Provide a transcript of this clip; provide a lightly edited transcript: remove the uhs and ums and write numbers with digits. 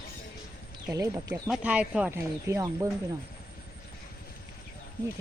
ก็เลยแบบอยากมาถ่ายทอดให้พี่น้องเบิ่งพี่น้อง นี่